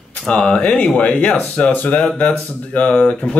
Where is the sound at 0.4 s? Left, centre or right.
Left.